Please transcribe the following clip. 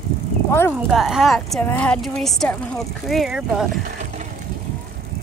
One of them got hacked and I had to restart my whole career, but.